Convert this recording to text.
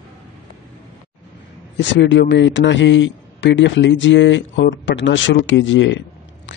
इस वीडियो में इतना ही। PDF लीजिए और पढ़ना शुरू कीजिए।